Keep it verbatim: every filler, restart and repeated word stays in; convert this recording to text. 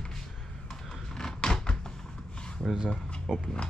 Where's the opener?